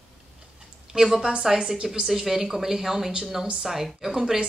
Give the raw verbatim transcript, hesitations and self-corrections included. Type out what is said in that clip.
Eu vou passar esse aqui pra vocês verem como ele realmente não sai. Eu comprei esse